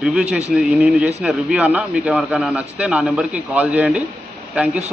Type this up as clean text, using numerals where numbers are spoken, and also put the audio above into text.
నేను చేసిన రివ్యూ అన్న మీకు ఎవరికైనా నచ్చితే నా నెంబర్కి కాల్ చేయండి. Thank you.